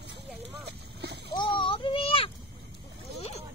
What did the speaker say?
ใหญ่มาก โอ้พี่เวีย